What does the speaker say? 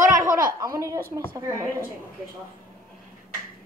Hold on, hold up. I'm gonna do it to myself. Here, I'm gonna take my case off.